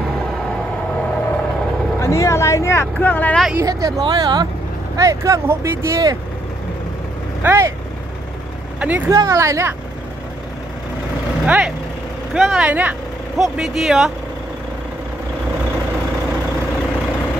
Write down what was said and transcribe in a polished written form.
อันนี้อะไรเนี่ย เครื่องอะไรนะ EH 700เหรอเฮ้ยเครื่อง 6BG เฮ้ย อันนี้เครื่องอะไรเนี่ย เฮ้ยเครื่องอะไรเนี่ย 6BG เหรอ?